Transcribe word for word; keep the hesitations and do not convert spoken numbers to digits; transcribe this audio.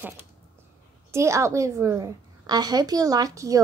Okay. Dear Art with Ruru, I hope you liked your